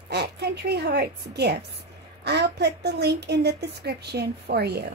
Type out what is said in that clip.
at Country Hearts Gifts. I'll put the link in the description for you.